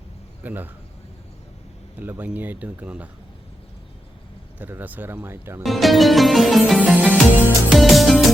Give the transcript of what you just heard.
കണ്ടോ, നല്ല ഭംഗിയായിട്ട് നിൽക്കുന്നുണ്ടോ? എത്ര രസകരമായിട്ടാണ്.